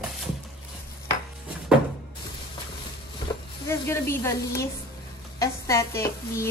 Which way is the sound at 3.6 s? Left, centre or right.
Centre.